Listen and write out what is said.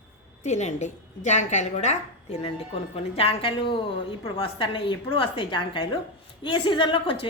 తినండి. జాంకాయలు కూడా తినండి. కొన్ని కొన్ని జాంకాయలు ఇప్పుడు వస్తున్నాయి, ఎప్పుడు వస్తాయి జాంకాయలు. ఈ సీజన్లో కొంచెం.